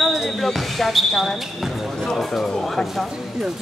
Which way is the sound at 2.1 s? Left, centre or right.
Centre.